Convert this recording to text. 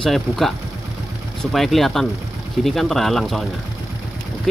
Saya buka supaya kelihatan. Gini kan terhalang soalnya. Oke.